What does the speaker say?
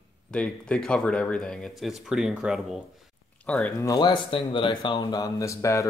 They covered everything. It's pretty incredible. All right, and the last thing that I found on this battery.